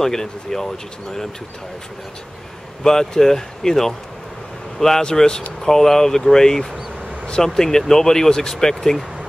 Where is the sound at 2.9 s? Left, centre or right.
Centre.